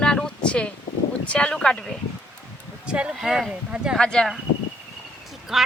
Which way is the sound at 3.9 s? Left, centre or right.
Centre.